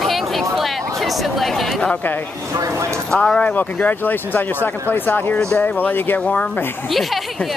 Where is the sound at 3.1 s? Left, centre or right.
Centre.